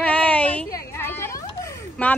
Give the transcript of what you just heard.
हाय।